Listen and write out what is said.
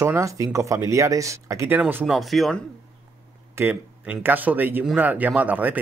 Personas, 5 familiares. Aquí tenemos una opción que en caso de una llamada repetida,